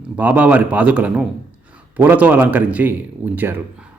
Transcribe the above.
బాబావారి పాదుకలను పూలతో అలంకరించి ఉంచారు.